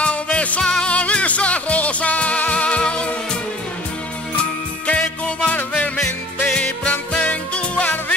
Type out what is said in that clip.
Besar esa rosa que cobardemente planté en tu jardín.